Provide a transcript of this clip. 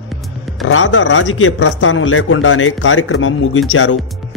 రాధ రాజకీయ ప్రస్థానం లేకుండానే కార్యక్రమం ముగించారు.